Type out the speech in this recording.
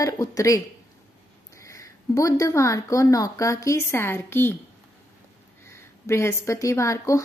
उतरे। बुधवार को नौका की सैर की। बृहस्पतिवार को।